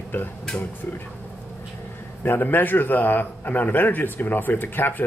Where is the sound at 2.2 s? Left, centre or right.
Left.